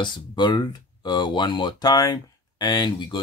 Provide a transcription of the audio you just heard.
Just build one more time, and we're going.